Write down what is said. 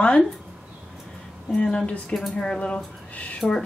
And I'm just giving her a little short